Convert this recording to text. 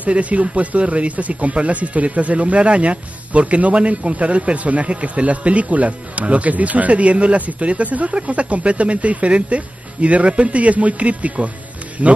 Hacer es ir a un puesto de revistas y comprar las historietas del Hombre Araña, porque no van a encontrar al personaje que está en las películas. Lo que está sucediendo en las historietas es otra cosa completamente diferente y de repente ya es muy críptico, ¿no?